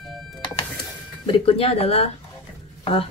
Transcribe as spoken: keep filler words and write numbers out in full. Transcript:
Berikutnya adalah ah.